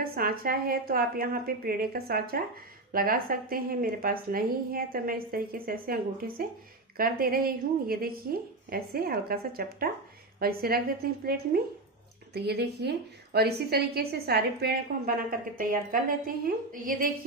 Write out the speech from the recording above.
सांचा है तो आप यहाँ पे पेड़े का सांचा लगा सकते हैं, मेरे पास नहीं है तो मैं इस तरीके से ऐसे अंगूठे से कर दे रही हूँ। ये देखिए ऐसे हल्का सा चपटा और इसे रख देते हैं प्लेट में। तो ये देखिए, और इसी तरीके से सारे पेड़े को हम बना करके तैयार कर लेते हैं। तो ये देखिए।